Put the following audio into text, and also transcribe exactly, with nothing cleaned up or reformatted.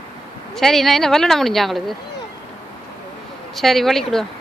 சரி, நான் என்ன வெள்ளடம் முடிஞ்சா உங்களுக்கு? சரி, வலிக்கிடுவோம்.